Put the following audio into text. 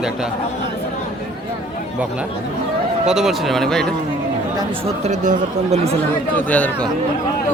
একটা বকনা। কত বলছিলেন মানে ভাই এটা? আমি 70-এ 2000 কম বলেছিলাম। 2000 কম।